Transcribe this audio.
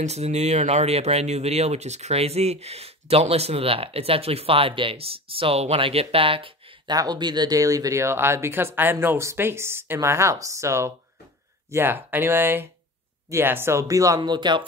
Into the new year and already a brand new video, which is crazy. Don't listen to that. It's actually 5 days. So when I get back, that will be the daily video because I have no space in my house. So yeah. Anyway, yeah. So be on the lookout.